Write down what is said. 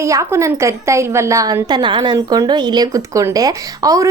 ಯಾಕೋ ನಾನು ಕರಿತಾ ಇಲ್ವಲ್ಲ ಅಂತ ನಾನು ಅಂದ್ಕೊಂಡು ಇಲ್ಲೇ ಕುತ್ಕೊಂಡೆ. ಅವರು.